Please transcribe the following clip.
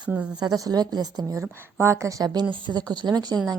Zaten söylemek bile istemiyorum. Ve arkadaşlar beni size kötülemek için elinden